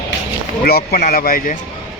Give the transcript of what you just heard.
Blog पण आला पाहिजे.